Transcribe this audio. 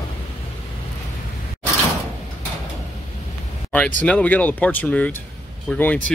All right, so now that we got all the parts removed, we're going to